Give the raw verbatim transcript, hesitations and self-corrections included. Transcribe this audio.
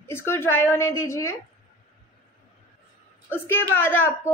इसको ड्राई होने दीजिए। उसके बाद आपको।